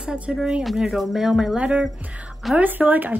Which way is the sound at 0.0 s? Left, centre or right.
Centre.